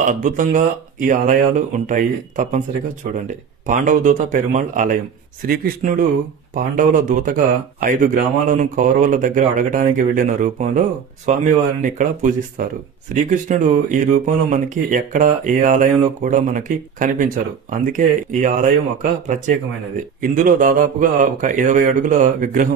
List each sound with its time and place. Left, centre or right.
0.0 s speech: right